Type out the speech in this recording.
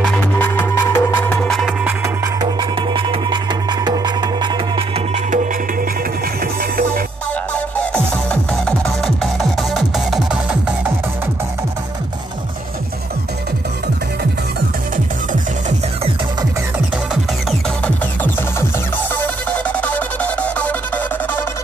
(no speech)